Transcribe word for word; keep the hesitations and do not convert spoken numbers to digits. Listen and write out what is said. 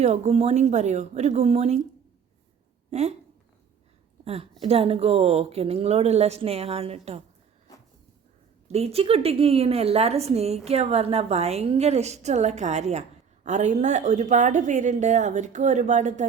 Good morning പറയോ? ഒരു good morning. ഏ ആ ഇതാണ് ഗോ. ഓക്കെ, നിങ്ങളോടുള്ള സ്നേഹമാണ് കേട്ടോ. ഡീച്ചിക്കുട്ടിക്ക് ഇങ്ങനെ എല്ലാവരും സ്നേഹിക്കുക പറഞ്ഞാൽ ഭയങ്കര ഇഷ്ടമുള്ള കാര്യമാണ്. അറിയുന്ന ഒരുപാട് പേരുണ്ട്, അവർക്കും ഒരുപാട്.